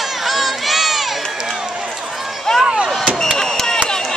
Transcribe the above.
Then I hate them and I just kind of.